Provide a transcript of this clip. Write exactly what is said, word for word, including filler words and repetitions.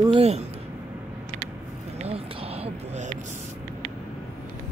Shrimp. There are cobwebs.